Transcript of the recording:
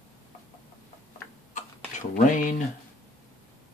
Terrain.